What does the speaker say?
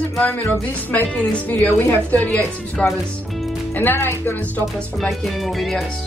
Moment of this making this video, we have 38 subscribers, and that ain't gonna stop us from making any more videos.